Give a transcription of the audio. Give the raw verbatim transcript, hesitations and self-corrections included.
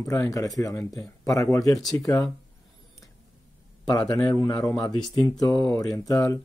Encarecidamente. Para cualquier chica, para tener un aroma distinto, oriental.